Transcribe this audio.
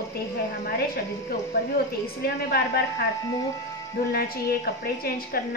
होते हैं, हमारे शरीर के ऊपर भी होते हैं। इसलिए हमें बार बार हाथ मुंह धुलना चाहिए, कपड़े चेंज करना।